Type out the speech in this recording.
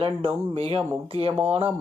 இரண்டும் மிக முக்கியமான.